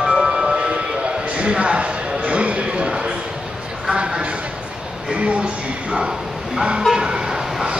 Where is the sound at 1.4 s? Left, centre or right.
Right.